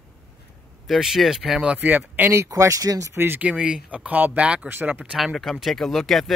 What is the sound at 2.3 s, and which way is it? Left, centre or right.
Speech, right.